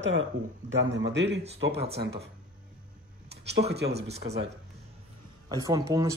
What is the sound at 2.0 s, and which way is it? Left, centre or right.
Speech, right.